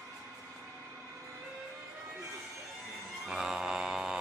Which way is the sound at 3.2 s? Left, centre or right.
Centre.